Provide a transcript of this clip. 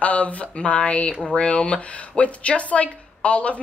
of my room with just like all of